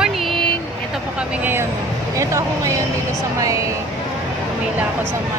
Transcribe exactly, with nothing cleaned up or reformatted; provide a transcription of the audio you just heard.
Morning! Ito po kami ngayon. Ito ako ngayon dito sa may, pumila ako sa may